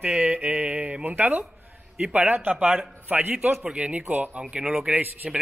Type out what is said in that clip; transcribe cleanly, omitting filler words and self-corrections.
Montado. Y para tapar fallitos, porque Nico, aunque no lo creéis, siempre